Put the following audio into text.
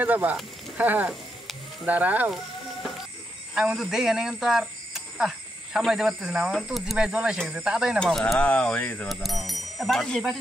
যাবা। দাঁড়াও, আমি তো দেখে কিন্তু আর সামলাইতে পারতেছি না, আমার তো জিবাই জল এসে গেছে, তাড়াতাড়ি না বাবা। দাঁড়াও, হয়ে গেছে, বাবা। বাটি।